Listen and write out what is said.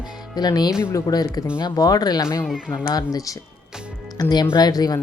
இதில் navy blue கூட இருக்குதுங்க. பார்டர் எல்லாமே உங்களுக்கு நல்லா இருந்துச்சு. அந்த எம்ப்ராய்டரி.